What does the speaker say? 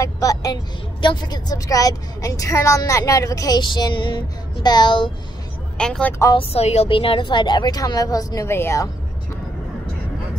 Like button. Don't forget to subscribe and turn on that notification bell and click all so you'll be notified every time I post a new video.